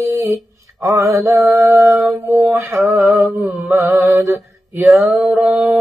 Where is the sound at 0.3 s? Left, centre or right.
Right.